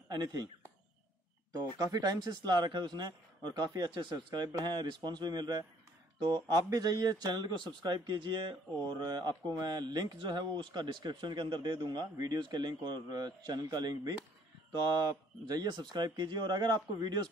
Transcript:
Anything. तो काफ़ी time से चला रखा है उसने और काफ़ी अच्छे सब्सक्राइबर हैं, रिस्पॉन्स भी मिल रहा है। तो आप भी जाइए, चैनल को सब्सक्राइब कीजिए और आपको मैं लिंक जो है वो उसका डिस्क्रिप्शन के अंदर दे दूंगा, वीडियोस के लिंक और चैनल का लिंक भी। तो आप जाइए सब्सक्राइब कीजिए। और अगर आपको वीडियोस